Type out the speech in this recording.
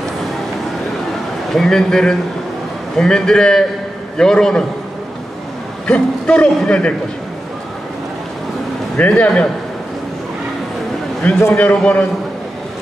국민들의 여론은 극도로 분열될 것입니다. 왜냐하면 윤석열 후보는